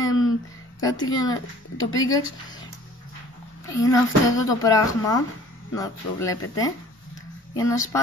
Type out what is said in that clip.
Κάτι για να... Το pickaxe είναι αυτό εδώ το πράγμα, να το βλέπετε, για να σπάσουμε.